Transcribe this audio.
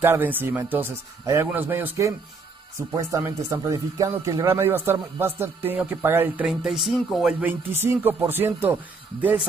De encima. Entonces, hay algunos medios que supuestamente están planificando que el Real Madrid va a estar teniendo que pagar el 35 o el 25% del